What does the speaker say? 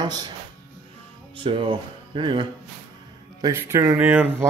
House. So anyway, thanks for tuning in.